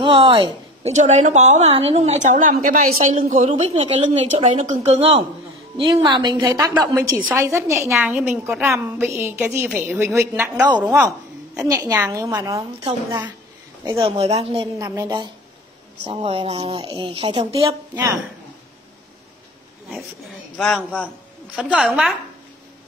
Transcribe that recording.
Đúng rồi, cái chỗ đấy nó bó mà, nên lúc nãy cháu làm cái bài xoay lưng khối Rubik này, cái lưng này chỗ đấy nó cứng cứng không? Nhưng mà mình thấy tác động, mình chỉ xoay rất nhẹ nhàng nhưng mình có làm bị cái gì phải huỳnh huỵch nặng đâu, đúng không? Rất nhẹ nhàng nhưng mà nó thông ra. Bây giờ mời bác lên nằm lên đây. Xong rồi là lại khai thông tiếp nhá. Đấy. Vâng, vâng. Phấn khởi không bác?